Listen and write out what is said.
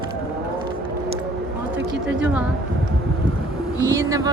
Отакі то діла. І не.